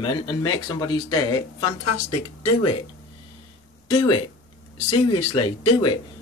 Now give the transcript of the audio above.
And make somebody's day fantastic. Do it. Do it. Seriously, do it.